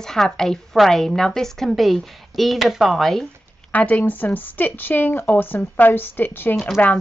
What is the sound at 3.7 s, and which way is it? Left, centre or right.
Speech, centre.